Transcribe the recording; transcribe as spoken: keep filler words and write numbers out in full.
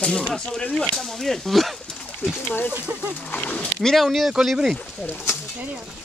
Mientras sobreviva estamos bien. El tema es... Mira, un nido de colibrí. ¿En serio?